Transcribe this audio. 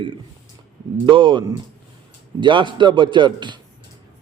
2. जास्त बचत.